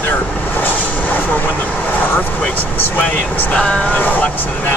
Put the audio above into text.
They're for when the earthquakes and sway and stuff, they flex in and out.